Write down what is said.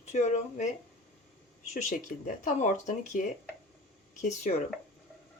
Tutuyorum ve şu şekilde tam ortadan ikiye kesiyorum.